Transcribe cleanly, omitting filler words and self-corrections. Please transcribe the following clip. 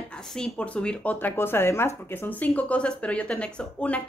Así por subir otra cosa además, porque son 5 cosas, pero yo te anexo una.